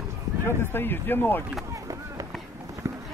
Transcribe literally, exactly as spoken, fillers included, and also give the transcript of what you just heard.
Что ты стоишь? Где ноги?